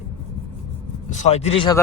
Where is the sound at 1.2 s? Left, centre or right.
Centre.